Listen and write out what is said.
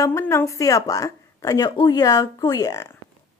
Menang siapa? Tanya Uya Kuya.